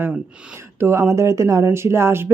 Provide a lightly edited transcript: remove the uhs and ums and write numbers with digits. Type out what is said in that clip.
তো আমাদের বাড়িতে নারায়ণশীলে আসবে।